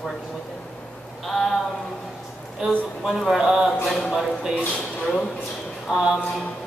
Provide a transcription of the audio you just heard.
Working with it? It was one of our bread and butter plays through.